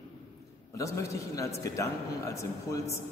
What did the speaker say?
Und das möchte ich Ihnen als Gedanken, als Impuls